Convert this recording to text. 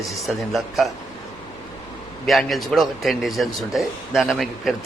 ఇస్తుంది. దీంట్లో బ్యాంగిల్స్ కూడా ఒక 10 డిజైన్స్ ఉంటాయి. దాంట్లో మీకు.